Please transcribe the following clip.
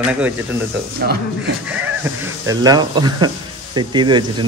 ഒക്കെ വെച്ചിട്ടുണ്ട് കേട്ടോ, എല്ലാം സെറ്റ് ചെയ്ത് വെച്ചിട്ടുണ്ട്.